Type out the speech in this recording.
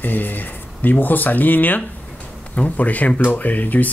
Dibujos a línea, ¿no? Por ejemplo, yo hice